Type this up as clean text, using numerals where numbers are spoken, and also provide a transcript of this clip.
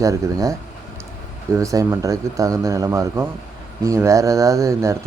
இருக்குதுங்க. விவசாயம் பண்ணுறதுக்கு தகுந்த நிலமாக இருக்கும். நீங்கள் வேறு ஏதாவது இந்த இடத்துல.